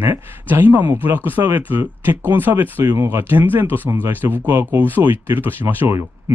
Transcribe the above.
ね。じゃあ今も部落差別、結婚差別というものが厳然と存在して僕はこう嘘を言ってるとしましょうよ。